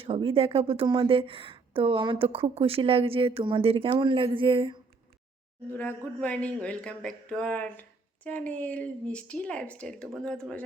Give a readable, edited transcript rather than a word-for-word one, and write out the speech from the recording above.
সবই দেখাবো তোমাদের। তো আমার তো খুব খুশি লাগছে, তোমাদের কেমন লাগছে? বন্ধুরা, good morning, welcome back to our channel Mishti lifestyle. তো বন্ধুরা, তোমরা